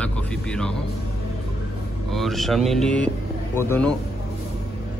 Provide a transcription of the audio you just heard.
Coffee P रहा हूँ और शर्मिली वो दोनों।